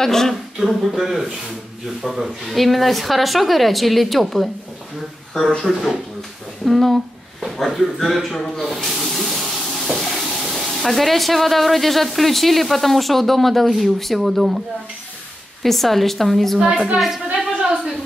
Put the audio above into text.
Так же. Трубы горячие, где подачу. Именно хорошо горячие или теплые? Хорошо теплые, скажем. Ну. А горячая вода вообще есть? А горячая вода вроде же отключили, потому что у дома долги, у всего дома. Да. Писали ж там внизу на подъезде. Кать, Кать, подай, пожалуйста, эту.